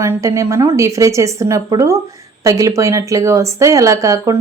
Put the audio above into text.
వెంటనే మనం deep fry చేస్తున్నప్పుడు పగిలిపోయినట్లుగా వస్తాయి. అలా కాకుండా.